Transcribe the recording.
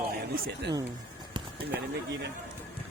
ยังไม่เสร็จนะ อืม ไม่เหมือนในเมื่อกี้นะ